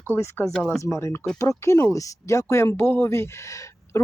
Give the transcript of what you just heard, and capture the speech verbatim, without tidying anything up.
Колись казала з Маринкою, прокинулись, дякуємо Богові.